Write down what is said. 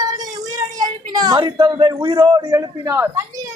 உயிரோடு எழுப்பினார். மரித்தவர்களை உயிரோடு எழுப்பினார். தண்ணீரை.